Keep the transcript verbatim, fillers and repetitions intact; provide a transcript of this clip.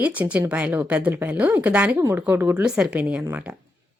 చిన్న చిన్న పాయలు, పెద్దల పాయలు. ఇంకా దానికి మూడు కోడిగుడ్లు సరిపోయినాయి అనమాట.